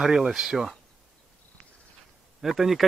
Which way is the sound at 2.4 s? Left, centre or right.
Centre.